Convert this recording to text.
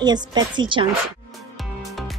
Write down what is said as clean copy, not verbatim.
Is Betsy Johnson.